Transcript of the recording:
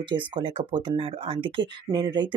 చేసుకోలేకపోతున్నాడు. అందుకే నేను రైతు.